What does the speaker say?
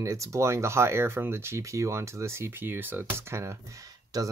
It's blowing the hot air from the GPU onto the CPU, so it's kind of doesn't.